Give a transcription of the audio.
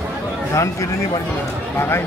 ধান কেটে নিয়ে বাড়ি চলে গেল, লাগাই।